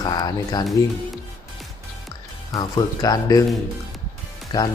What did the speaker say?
ขาในการวิ่ง ฝึกการดึง การ